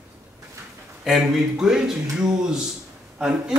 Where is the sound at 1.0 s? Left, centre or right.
Centre.